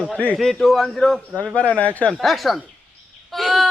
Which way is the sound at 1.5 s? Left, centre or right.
Left.